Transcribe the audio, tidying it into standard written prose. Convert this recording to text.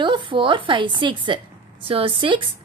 2, 4, 5, 6. So 6.